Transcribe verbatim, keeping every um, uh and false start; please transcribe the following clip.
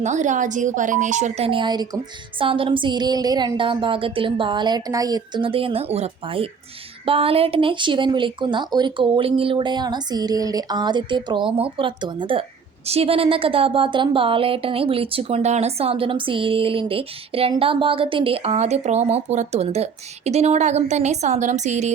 രാജീവ് പരമേശ്വർ തന്നെയായിരിക്കും സാന്ത്വനം സീരിയലിന്റെ രണ്ടാം ഭാഗത്തിലും ബാലേട്ടനായി എത്തുന്നത് എന്ന് ഉറപ്പായി. ബാലേട്ടനെ ശിവൻ വിളിക്കുന്ന ഒരു കോളിങ്ങിലൂടെയാണ് സീരിയലിന്റെ ആദ്യത്തെ പ്രോമോ പുറത്തുവന്നത്. ശിവൻ എന്ന കഥാപാത്രം ബാലേട്ടനെ വിളിച്ചുകൊണ്ടാണ് സാന്ത്വനം സീരിയലിന്റെ രണ്ടാം ഭാഗത്തിന്റെ ആദ്യ പ്രോമോ പുറത്തുവന്നത്. ഇതിനോടകം തന്നെ സാന്ത്വനം സീരിയൽ.